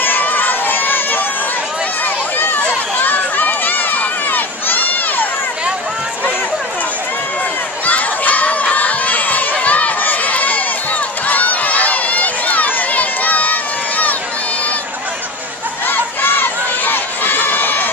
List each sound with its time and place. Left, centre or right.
0.0 s crowd: left
2.3 s run: left
7.8 s crowd: left
11.2 s run: left
15.9 s crowd: left